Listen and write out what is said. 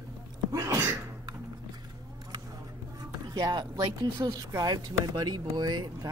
Yeah, like and subscribe to my buddy boy.